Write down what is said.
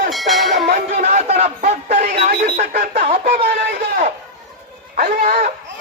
ಧರ್ಮಸ್ಥಳದ ಮಂಜುನಾಥನ ಭಕ್ತರಿಗೆ ಆಗಿರ್ತಕ್ಕಂಥ ಅಪಮಾನ ಇದು ಅಲ್ವಾ?